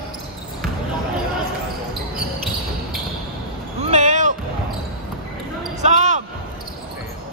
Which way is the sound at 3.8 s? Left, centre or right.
Right.